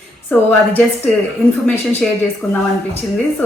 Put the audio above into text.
So అది just information share చేసుకుందాం అనిపించింది. సో.